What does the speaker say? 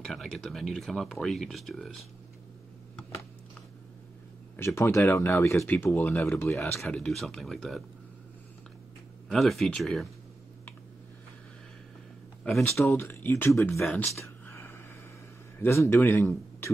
Kind of get the menu to come up, or you could just do this. I should point that out now because people will inevitably ask how to do something like that. Another feature here. I've installed YouTube Advanced. It doesn't do anything too